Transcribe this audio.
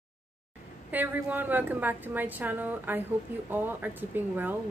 Hey everyone, welcome back to my channel. I hope you all are keeping well.